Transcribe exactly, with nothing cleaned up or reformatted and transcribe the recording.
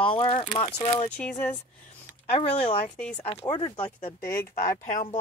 Smaller mozzarella cheeses. I really like these. I've ordered like the big five pound block.